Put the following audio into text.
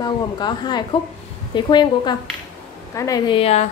Bao gồm có hai khúc. Thì khuyên của cần. Cái này thì.